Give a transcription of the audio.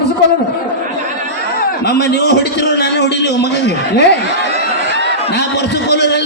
ಮಾಮ, ನೀವು ಹೊಡಿತಿರೋ ನಾನು ಹೊಡಿಲಿ ಮಗಗೆ? ಏ. ನಾ ಬರ್ಸುಕೋಲೂರಲ್ಲಿ.